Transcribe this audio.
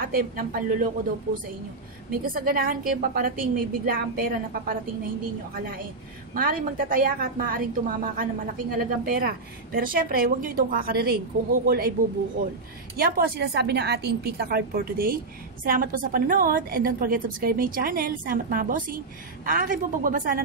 Attempt ng panloloko daw po sa inyo. May kasaganahan kayong paparating, may biglaang pera na paparating na hindi nyo akalain. Maaaring magtataya ka at maaaring tumama ka ng malaking halagang pera. Pero syempre, huwag nyo itong kakaririn. Kung ukol ay bubukol. Yan po ang sinasabi ng ating pick a card for today. Salamat po sa panonood and don't forget to subscribe my channel. Salamat mga bossing. Ang aking pong pagbabasa ng